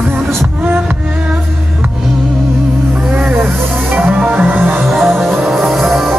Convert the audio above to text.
Yeah.